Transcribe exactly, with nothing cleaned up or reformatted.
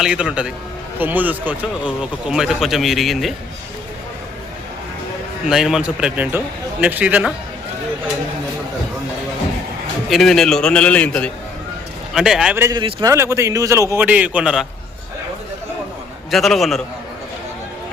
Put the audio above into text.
నాలుగు ఈతలు ఉంటుంది. కొమ్ము చూసుకోవచ్చు. ఒక కొమ్ము అయితే కొంచెం ఇరిగింది. Nine months pregnant. Next ఇదేనా? ఎనిమిది నెలలు, రెండు నెలలు ఇంతది. అంటే యావరేజ్గా తీసుకున్నారా లేకపోతే ఇండివిజువల్ ఒక్కొక్కటి కొన్నారా? జతలో కొన్నారు.